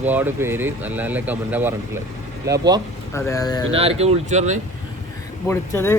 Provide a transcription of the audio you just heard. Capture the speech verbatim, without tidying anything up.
ഒരുപാട് പേര് നല്ല നല്ല കമന്റാ പറഞ്ഞിട്ടുള്ളത് അല്ല അപ്പോ? അതെ അതെ. പിന്നെ ആരൊക്കെ വിളിച്ചു പറഞ്ഞേ? വിളിച്ചത്.